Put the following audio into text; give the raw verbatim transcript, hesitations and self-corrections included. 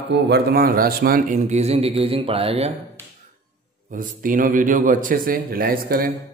आपको Varthaman, ह्रासमान, increasing, decreasing पढ़ाया गया। उस तीनों वीडियो को अच्छे से रियलाइज़ करें।